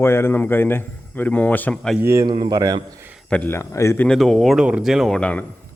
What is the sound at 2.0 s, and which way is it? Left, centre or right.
Speech, right.